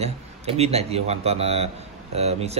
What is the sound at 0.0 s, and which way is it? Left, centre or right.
Speech, centre.